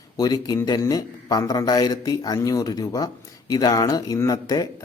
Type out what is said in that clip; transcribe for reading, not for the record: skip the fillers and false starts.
ഒരു ക്വിന്റലിന് 12,500 രൂപ. ഇതാണ് ഇന്നത്തെ